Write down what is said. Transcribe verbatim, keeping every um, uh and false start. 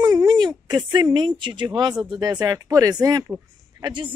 Que semente de rosa do deserto, por exemplo, a